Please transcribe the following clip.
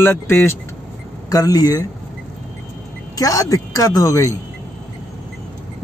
अलग टेस्ट कर लिए, क्या दिक्कत हो गई?